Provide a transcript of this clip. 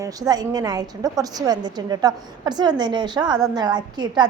ശേഷം ഇങ്ങനെ ആയിട്ടുണ്ട്. കുറച്ച് വെന്തിട്ടുണ്ട് കേട്ടോ. കുറച്ച് വെന്തതിന് ശേഷം അതൊന്ന് ഇളക്കിയിട്ട്.